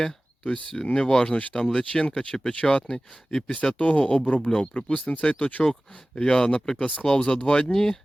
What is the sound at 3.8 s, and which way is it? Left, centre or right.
Speech, left.